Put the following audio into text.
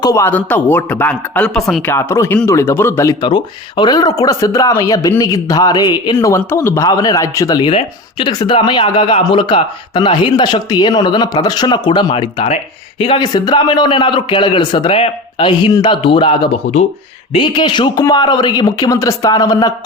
ಪ್ರಮುಖವಾದಂಥ vote bank, ಅಲ್ಪಸಂಖ್ಯಾತರು, ಹಿಂದುಳಿದವರು, ದಲಿತರು, ಅವರೆಲ್ಲರೂ ಕೂಡ ಸಿದ್ದರಾಮಯ್ಯ ಬೆನ್ನಿಗಿದ್ದಾರೆ ಎನ್ನುವಂಥ ಒಂದು ಭಾವನೆ ರಾಜ್ಯದಲ್ಲಿ ಇದೆ. ಜೊತೆಗೆ ಸಿದ್ದರಾಮಯ್ಯ ಆಗಾಗ ಆ ಮೂಲಕ ತನ್ನ ಅಹಿಂದ ಶಕ್ತಿ ಏನು ಅನ್ನೋದನ್ನು ಪ್ರದರ್ಶನ ಕೂಡ ಮಾಡಿದ್ದಾರೆ. ಹೀಗಾಗಿ ಸಿದ್ದರಾಮಯ್ಯನವ್ರನ್ನೇನಾದರೂ ಕೆಳಗಿಳಿಸಿದ್ರೆ ಅಹಿಂದ ದೂರ ಆಗಬಹುದು. DK Shivakumar ಅವರಿಗೆ ಮುಖ್ಯಮಂತ್ರಿ ಸ್ಥಾನವನ್ನ